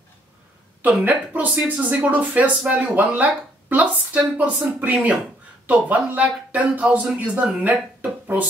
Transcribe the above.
तो net proceeds is equal to face value 1 lakh plus 10% premium, तो 1,10,000 is the net proceeds.